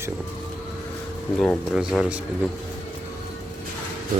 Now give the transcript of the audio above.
Добре, зараз піду.